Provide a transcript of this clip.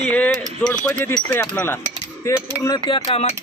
हे जोडपं जे दिसतंय आपल्याला ते पूर्ण त्या कामात.